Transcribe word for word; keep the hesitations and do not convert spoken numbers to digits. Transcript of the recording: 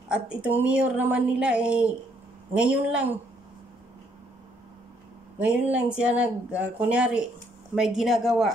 At itong mayor naman nila eh ngayon lang. Ngayon lang siya nag, uh, kunyari, may ginagawa.